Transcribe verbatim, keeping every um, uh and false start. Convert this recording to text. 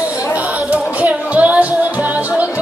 I don't care much about your.